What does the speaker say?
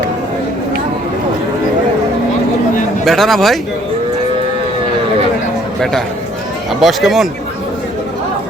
বেটা না ভাই? বেটা। আর বয়স কেমন?